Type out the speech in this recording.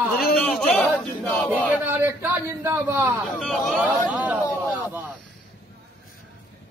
ठेकेदार एकता जिंदाबाद।